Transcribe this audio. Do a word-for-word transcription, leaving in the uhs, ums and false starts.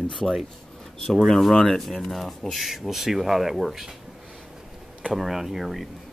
In flight. So we're gonna run it, and uh, we'll sh we'll see how that works. Come around here where you can.